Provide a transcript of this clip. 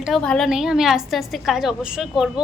ভালো নেই, আমি আস্তে আস্তে কাজ অবশ্যই করব।